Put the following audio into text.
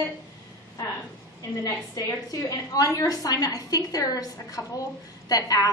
In the next day or two. And on your assignment, I think there's a couple that ask.